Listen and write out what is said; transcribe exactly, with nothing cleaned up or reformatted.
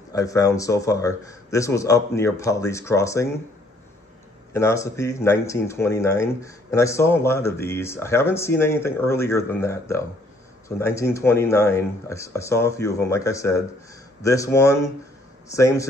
I found so far. This was up near Polly's Crossing in Ossipee, nineteen twenty-nine. And I saw a lot of these. I haven't seen anything earlier than that though. So nineteen twenty-nine, I, I saw a few of them, like I said. This one, same